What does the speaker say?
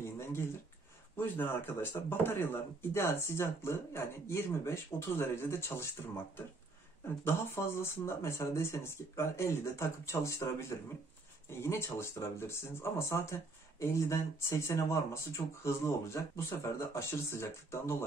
Kendiliğinden gelir. Bu yüzden arkadaşlar bataryaların ideal sıcaklığı yani 25-30 derecede çalıştırmaktır. Yani daha fazlasında mesela deseniz ki ben 50'de takıp çalıştırabilir miyim? Yine çalıştırabilirsiniz ama zaten 50'den 80'e varması çok hızlı olacak. Bu sefer de aşırı sıcaklıktan dolayı.